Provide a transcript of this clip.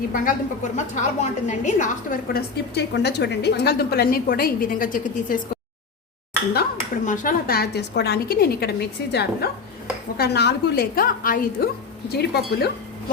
ఈ బంగాళదుంప కుర్మా చాలా బాగుంటుందండి. లాస్ట్ వరకు కూడా స్కిప్ చేయకుండా చూడండి. బంగాళదుంపలన్నీ కూడా ఈ విధంగా చెక్కి తీసేసుకుందాం. ఇప్పుడు మసాలా తయారు చేసుకోవడానికి నేను ఇక్కడ మిక్సీ జార్లో ఒక 4 లేక 5 జీడిపప్పులు,